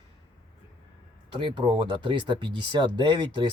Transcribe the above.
Три провода: 359,